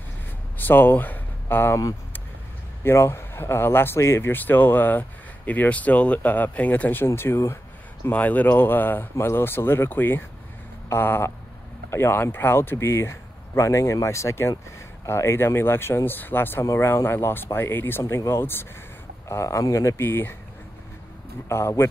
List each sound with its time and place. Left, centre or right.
0.6 s speech: left
2.8 s a man's voice: left
7.1 s speech: left
8.1 s a man's voice: left
19.2 s speech: left
20.0 s a man's voice: left
21.5 s speech: left